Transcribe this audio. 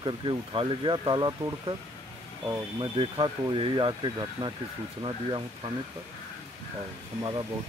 करके उठा ले गया ताला तोड़कर, और मैं देखा तो यही आके घटना की सूचना दिया हूँ थाने पर, और हमारा बहुत।